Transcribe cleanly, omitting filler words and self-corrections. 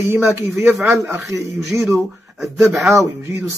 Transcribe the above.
كيف يفعل، أخ يجيد الذبح ويجيد.